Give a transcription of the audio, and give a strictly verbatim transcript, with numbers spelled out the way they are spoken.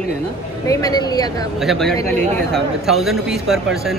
ना? नहीं, मैंने लिया था। अच्छा, बजट का ले लिया था। Thousand rupees पर पर्सन।